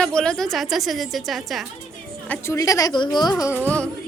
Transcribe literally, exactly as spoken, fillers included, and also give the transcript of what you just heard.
বলো তো চাচা সেজেছে, চাচা। আর চুলটা দেখো, হো হো হো।